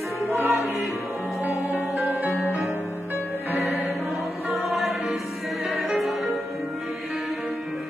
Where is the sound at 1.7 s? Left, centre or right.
Right.